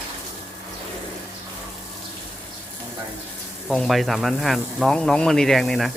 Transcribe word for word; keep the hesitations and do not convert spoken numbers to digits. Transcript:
ทองใบ ทองใบสามล้านห้าน้องน้องมณีแดงนี่นะ